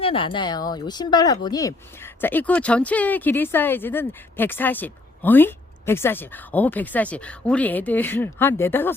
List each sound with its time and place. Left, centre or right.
0.0 s speech: centre